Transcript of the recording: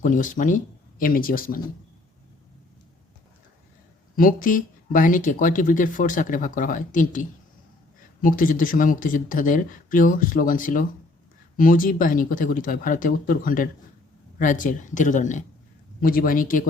Gani Osmani, MAG Osmani. মুক্তি বাহিনীকে কয়টি ব্রিগেড ফোর্স আকারে ভাগ করা হয়? তিনটি। মুক্তিযুদ্ধের সময় মুক্তিযোদ্ধাদের প্রিয় স্লোগান ছিল। মুজিব বাহিনী কোথায় গঠিত হয়? ভারতের উত্তরাখণ্ডের রাজ্যের দেহরাদূনে। মুজিব বাহিনী কে?